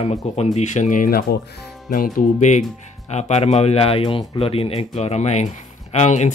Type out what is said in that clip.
Magko-condition ngayon ako ng tubig para mawala yung chlorine and chloramine. Ang